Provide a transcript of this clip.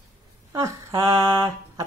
আহা।